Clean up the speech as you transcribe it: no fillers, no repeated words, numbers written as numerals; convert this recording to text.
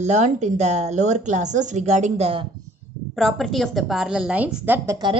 Learned in the lower classes regarding the property of the parallel lines that the